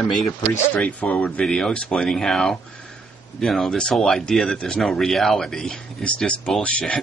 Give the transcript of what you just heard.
I made a pretty straightforward video explaining how, you know, this whole idea that there's no reality is just bullshit.